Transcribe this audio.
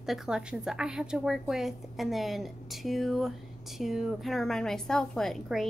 the collections that I have to work with, and then two, to kind of remind myself what